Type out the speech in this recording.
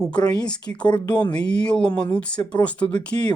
Український кордон і ломанутися просто до Києва.